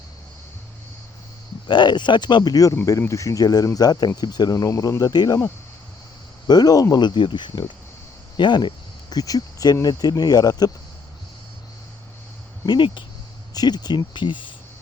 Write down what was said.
Saçma biliyorum, benim düşüncelerim zaten kimsenin umurunda değil ama böyle olmalı diye düşünüyorum. Yani küçük cennetini yaratıp minik, çirkin, pis,